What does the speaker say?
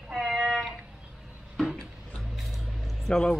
Fellow.